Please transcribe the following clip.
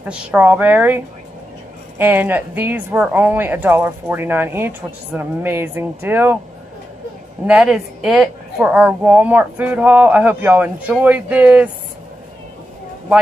The strawberry. And these were only $1.49 each, which is an amazing deal. And that is it for our Walmart food haul. I hope y'all enjoyed this.